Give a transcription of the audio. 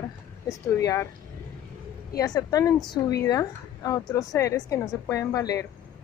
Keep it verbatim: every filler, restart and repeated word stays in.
Estudiar, y aceptan en su vida a otros seres que no se pueden valer.